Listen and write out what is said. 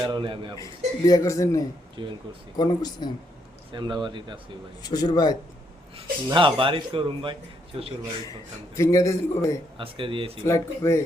কারণে আমি পড়ছি। বিয়ে করছেন নি? জয়েন করছি। কোন করছেন? শ্যামলা বাড়ির কাছে ভাই। শ্বশুর ভাই? না, বাড়িতে করুম ভাই, শ্বশুর বাড়ি করতাম। ফিঙ্গার দিয়েছেন কবে? আজকে দিয়েছি। ফ্লাইট কবে?